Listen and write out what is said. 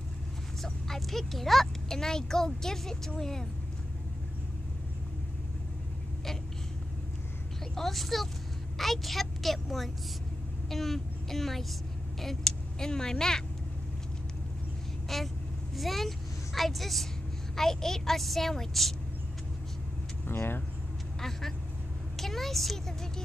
So I pick it up and I go give it to him. And I kept it once in my map. And then I ate a sandwich. Yeah. Uh-huh. Can I see the video?